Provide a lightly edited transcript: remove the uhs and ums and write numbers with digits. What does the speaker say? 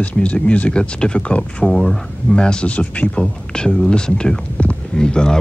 Music, music that's difficult for masses of people to listen to. Then I